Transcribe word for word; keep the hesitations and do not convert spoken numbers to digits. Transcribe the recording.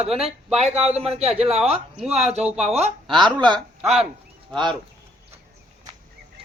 વાંધો નહીં, બાઈક આવે તો મને કહેજે, લાવો, હું આ જઉં પાવો. હારું લા. સારું. હારું.